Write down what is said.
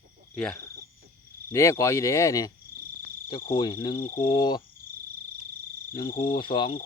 เพีย เด้ กออยู่เด้นี่ จักคู่นี่ หนึ่งคู่ หนึ่งคู่ สอง